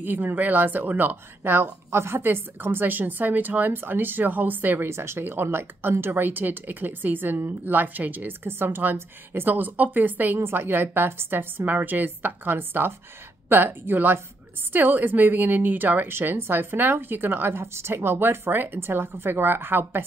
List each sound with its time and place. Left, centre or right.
0.0 s speech: right
4.8 s speech: right